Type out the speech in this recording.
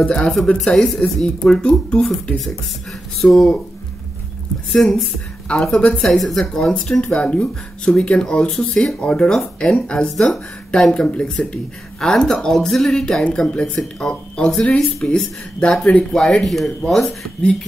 The alphabet size is equal to 256. So since alphabet size is a constant value, so we can also say order of n as the time complexity. And the auxiliary time complexity, auxiliary space that we required here was we